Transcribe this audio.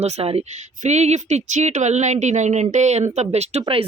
Sari free gift ఇచ్చి 1299 అంటే ఎంత బెస్ట్ ప్రైస్.